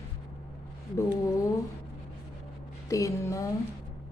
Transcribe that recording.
2 3۔